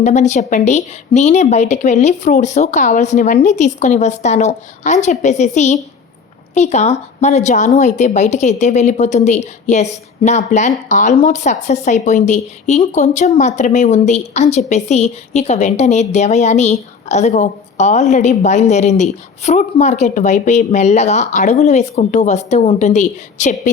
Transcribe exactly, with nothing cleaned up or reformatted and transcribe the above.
ఉండమని చెప్పండి, నేనే బయటకు వెళ్ళి ఫ్రూట్స్ కావాల్సినవన్నీ తీసుకొని వస్తాను అని చెప్పేసేసి ఇక మన జాను అయితే బయటకైతే వెళ్ళిపోతుంది. ఎస్, నా plan almost success అయిపోయింది, ఇంకొంచెం మాత్రమే ఉంది అని చెప్పేసి ఇక వెంటనే దేవయాని అదిగో ఆల్రెడీ బయలుదేరింది. ఫ్రూట్ మార్కెట్ వైపే మెల్లగా అడుగులు వేసుకుంటూ వస్తూ ఉంటుంది. చెప్పి.